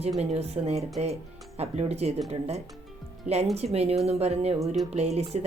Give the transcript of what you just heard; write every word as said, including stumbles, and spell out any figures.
Menus നേരത്തെ upload ചെയ്തിട്ടുണ്ട്. Lunch menu എന്നും പറഞ്ഞ് ഒരു പ്ലേലിസ്റ്റ്.